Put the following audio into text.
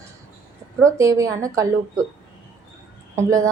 அப்புறம் தேவையான கல் உப்பு, அவ்வளோதான்.